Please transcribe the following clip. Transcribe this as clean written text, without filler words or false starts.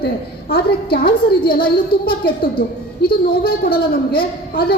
ಆದರೆ ಕ್ಯಾನ್ಸರ್ ಇದೆಯಲ್ಲ, ಇದು ತುಂಬ ಕೆಟ್ಟದ್ದು. ಇದು ನೋವೇ ಕೊಡಲ್ಲ ನಮಗೆ, ಆದರೆ.